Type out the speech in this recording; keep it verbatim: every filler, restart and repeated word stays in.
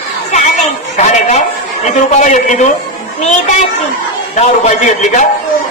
छान आहे. छान आहे का? किती रुपयाला घेतली तू? मी दहाची. दहा रुपयाची घेतली का?